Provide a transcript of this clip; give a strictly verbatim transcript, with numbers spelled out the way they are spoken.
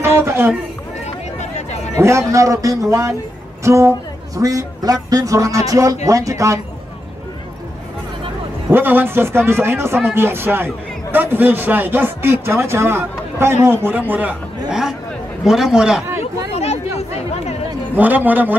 We have narrow beans one, two, three, black beans, orangachol, wentikan. Whoever wants just come this way. I know some of you are shy. Don't feel shy. Just eat. Chama chama. Kainwo mura mura. Eh? Mura mura. Mura mura mura.